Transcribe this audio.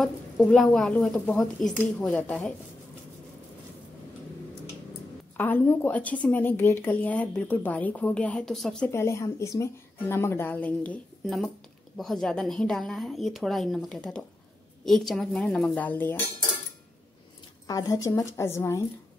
उबला हुआ आलू है तो बहुत इजी हो जाता है। आलूओं को अच्छे से मैंने ग्रेट कर लिया है, बिल्कुल बारीक हो गया है। तो सबसे पहले हम इसमें नमक डाल देंगे। नमक बहुत ज़्यादा नहीं डालना है, ये थोड़ा ही नमक लेता है, तो 1 चम्मच मैंने नमक डाल दिया। आधा चम्मच अजवाइन।